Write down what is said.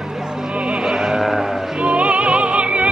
Bello.